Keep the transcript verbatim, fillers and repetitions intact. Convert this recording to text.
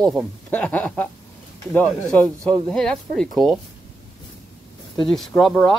Of them. No, so, so hey, that's pretty cool. Did you scrub her up?